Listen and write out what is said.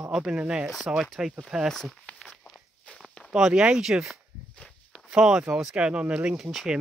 I've been an outside type of person. By the age of 5, I was going on the Lincolnshire